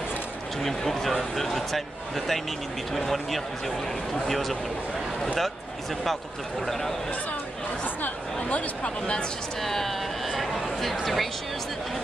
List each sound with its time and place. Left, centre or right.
0.7 s a man's voice: centre
6.6 s speech: centre
7.8 s chatter: left
8.8 s speech: left
9.6 s speech: centre
10.2 s a sound: centre